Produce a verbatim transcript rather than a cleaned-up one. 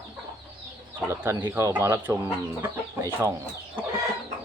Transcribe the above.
สำหรับท่านที่เข้ามารับชม ในช่อง